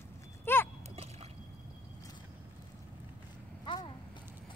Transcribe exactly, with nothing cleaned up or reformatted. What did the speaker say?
Yeah.